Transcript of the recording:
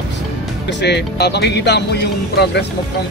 Kasi makikita mo yung progress mo from